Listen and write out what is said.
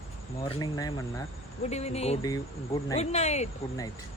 Morning नाही म्हणणार. Good evening. Good night. Good night. Good night.